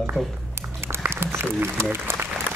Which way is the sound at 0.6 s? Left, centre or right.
Right.